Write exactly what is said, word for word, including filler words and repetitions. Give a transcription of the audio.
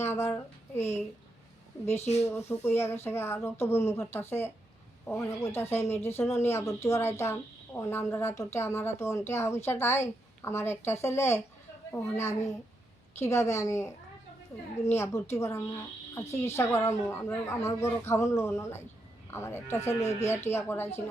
আবার এই বেশি অসুখ হইয়া গেছে গা, রক্ত বমি করতেছে। ওখানে কইতাছে মেডিসিনও নিয়ে ভর্তি করাইতাম। ওখানে আমরা তো আমার তো টাকা পয়সা নাই, আমার একটা ছেলে, ওখানে আমি কীভাবে আমি নিয়ে ভর্তি করামো আর চিকিৎসা করামো? আমরা আমার গরু খাওয়ান লোনও নাই। আমার একটা ছেলে বিয়া টিয়া করাইছি না।